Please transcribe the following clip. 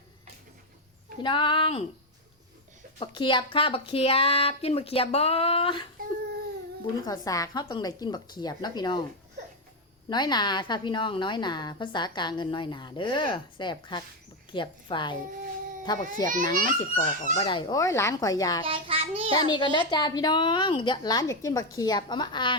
พี่น้อง บักเขียบค่ะบักเขียบ กินบักเขียบบ่ บุญข้าวสากเขาต้องได้กินบักเขียบเนาะพี่น้อง น้อยหนาค่ะพี่น้องน้อยหนาภาษากลางเงินน้อยหนาเด้อแซ่บคักบักเขียบไฟ ถ้าบักเขียบหนังมันสิปอกออกบ่ได้โอ้ยหลานข่อยอยาก ยายครับนี่ แค่นี้ก็เด้อจ้าพี่น้องเดี๋ยวหลานอยากกินบักเขียบเอามาอ่าง